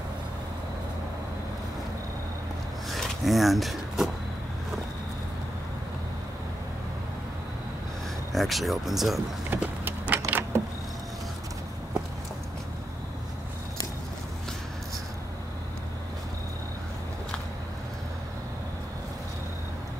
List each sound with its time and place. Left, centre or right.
2.9 s a sound: centre
8.3 s speech: centre
9.5 s power windows: right